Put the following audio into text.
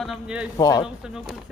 Na mě, že se jenom se mnou kluci.